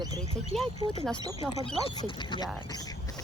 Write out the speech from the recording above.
35 буде, наступного 25.